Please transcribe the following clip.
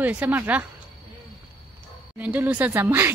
ཡོད་ས་མ་ར། མེ་ཏོག་བླུག་ས་རྫ་མ།